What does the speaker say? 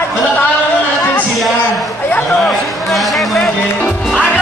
Palakpakan naman natin sila. Ayan o, Alright, 097.